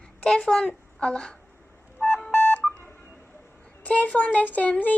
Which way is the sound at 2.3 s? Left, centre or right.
Left.